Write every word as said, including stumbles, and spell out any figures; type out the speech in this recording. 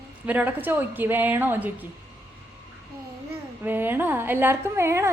ഇവരോടൊക്കെ ചോദിക്ക്, വേണോ ചോദിക്ക്. വേണോ? എല്ലാവർക്കും വേണോ?